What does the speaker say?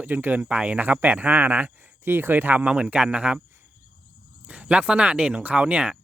จนเกินไปนะครับ85นะ ที่เคยทำมาเหมือนกันนะครับ ลักษณะเด่นของเขาเนี่ย